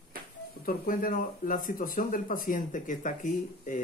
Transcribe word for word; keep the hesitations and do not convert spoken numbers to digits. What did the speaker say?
Doctor, cuéntenos la situación del paciente que está aquí. Eh,